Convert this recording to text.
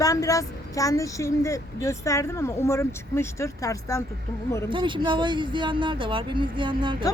Ben biraz kendi şeyimde gösterdim ama umarım çıkmıştır. Tersten tuttum. Umarım çıkmıştır. Tabii şimdi havayı izleyenler de var, beni izleyenler de var.